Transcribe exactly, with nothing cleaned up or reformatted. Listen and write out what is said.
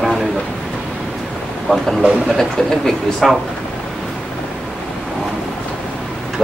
Đây rồi. Còn phần lớn là người ta chuyển hết về phía sau. Đó.